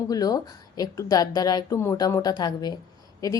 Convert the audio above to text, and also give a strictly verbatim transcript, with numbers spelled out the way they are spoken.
গুলো একটু দারদারা, একটু মোটা মোটা থাকবে। এদিকে।